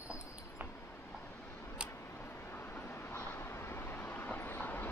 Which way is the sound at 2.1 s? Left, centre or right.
Left.